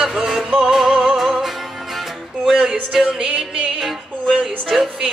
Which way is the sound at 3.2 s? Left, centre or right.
Right.